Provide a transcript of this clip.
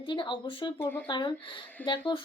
দিন অবশ্যই পরবো, কারণ দেখো।